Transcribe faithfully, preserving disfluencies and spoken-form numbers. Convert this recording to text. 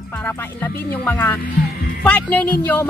Para painlabin yung mga partner ninyo.